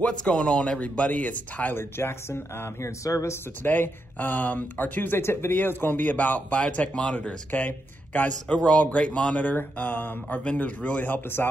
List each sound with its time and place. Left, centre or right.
0.0 s speech: centre
1.8 s speech: left
3.0 s speech: left
3.6 s speech: left
8.5 s speech: centre
9.6 s mantra: left
10.2 s speech: centre; by 11.4 s left